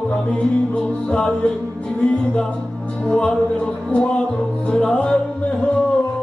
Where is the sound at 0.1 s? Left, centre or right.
Centre.